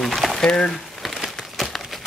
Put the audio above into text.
Prepared.